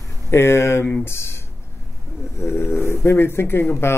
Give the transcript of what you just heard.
And maybe thinking about.